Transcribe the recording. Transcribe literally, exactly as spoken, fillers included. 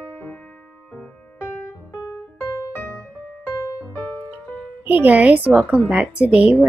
Hey guys, welcome back. Today we're